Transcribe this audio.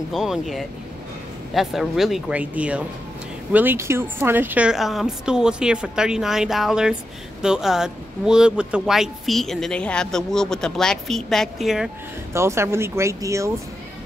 Gone yet. That's a really great deal. Really cute furniture stools here for $39. The wood with the white feet, and then they have the wood with the black feet back there. Those are really great deals.